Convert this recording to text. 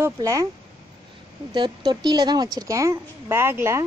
கருவேப்பிலை தொட்டியில் தான் வச்சுருக்கேன், பேக்கில்.